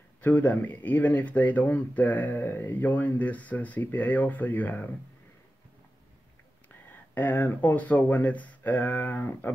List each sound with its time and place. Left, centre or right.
0.2 s speech: centre
6.9 s speech: left